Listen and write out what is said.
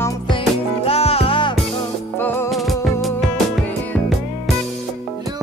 Things life unfolding.